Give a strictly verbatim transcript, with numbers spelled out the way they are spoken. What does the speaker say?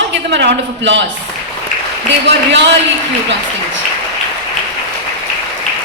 Give them a round of applause. They were really cute on stage.